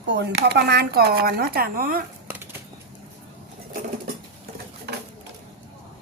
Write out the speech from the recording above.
ป่นพอประมาณก่อนเนาะจ้ะเนาะ